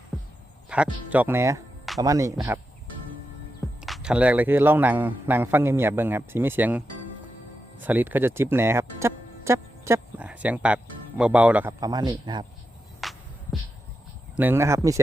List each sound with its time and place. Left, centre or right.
0.1 s heart sounds: centre
0.7 s a man's voice: centre
3.8 s a man's voice: centre
13.0 s music: centre
14.3 s a man's voice: centre